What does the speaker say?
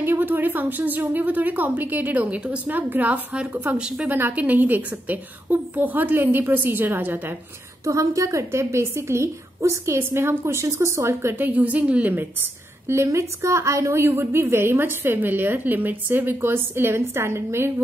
वो थोड़े फंक्शंस जो होंगे वो थोड़े कॉम्प्लिकेटेड होंगे, तो उसमें आप ग्राफ हर फंक्शन पे बना के नहीं देख सकते, वो बहुत लेंदी प्रोसीजर आ जाता है। तो हम क्या करते हैं बेसिकली उस केस में हम क्वेश्चंस को सॉल्व करते हैं using limits. Limits का I know you would be very much familiar limits से, because 11th standard में।